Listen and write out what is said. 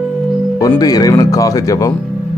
ஒன்று, இறைவனுக்காக ஜெபம்.